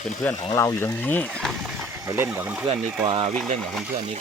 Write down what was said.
เพื่อนๆของเราอยู่ตรงนี้ ไปเล่นกับเพื่อนๆดีกว่าวิ่งเล่นกับเพื่อนๆดี